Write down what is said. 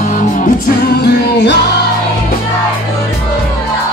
Bütün dünya.